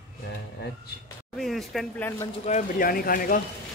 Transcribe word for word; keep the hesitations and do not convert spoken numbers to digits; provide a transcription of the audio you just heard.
अभी instant plan बन चुका है बिरयानी खाने का।